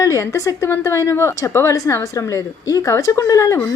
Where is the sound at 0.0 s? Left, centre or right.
Left.